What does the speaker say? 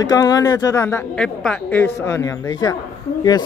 刚刚列车段在112年，等一下，月。